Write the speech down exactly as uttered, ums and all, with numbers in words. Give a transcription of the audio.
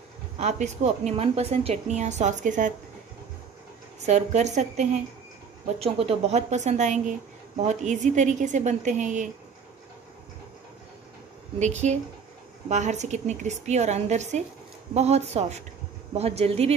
आप इसको अपनी मनपसंद चटनी या सॉस के साथ सर्व कर सकते हैं। बच्चों को तो बहुत पसंद आएंगे। बहुत इजी तरीके से बनते हैं ये। देखिए बाहर से कितने क्रिस्पी और अंदर से बहुत सॉफ्ट, बहुत जल्दी भी।